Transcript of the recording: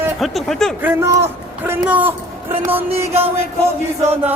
발등 발등. 그래 너, 그래 너, 그래 너 네가 왜 거기서 나.